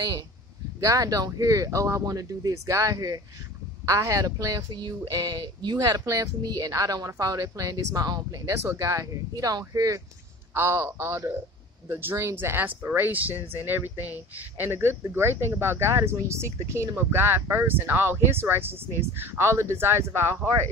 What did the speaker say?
God don't hear, oh, I want to do this. God hear, I had a plan for you and you had a plan for me and I don't want to follow that plan. This is my own plan. That's what God hear. He don't hear all the dreams and aspirations and everything. And the great thing about God is when you seek the kingdom of God first and all his righteousness, all the desires of our heart.